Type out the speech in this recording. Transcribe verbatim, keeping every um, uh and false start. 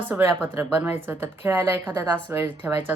असं वेळापत्रक बनवायचं, त्यात खेळायला एखादा तास वेळ ठेवायचा.